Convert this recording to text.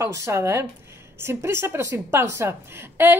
Pausada, ¿eh? Sin prisa, pero sin pausa. El